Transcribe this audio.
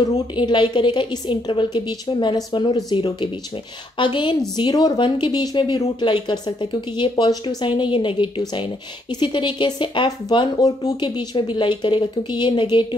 Root lie करेगा इस interval के बीच में -1 और 0 के बीच में। अगेन 0 और 1 के बीच में भी रूट लाई कर सकता है क्योंकि ये पॉजिटिव साइन है, ये नेगेटिव साइन है। इसी तरीके से f 1 और 2 के बीच में भी लाई करेगा क्योंकि ये नेगेटिव।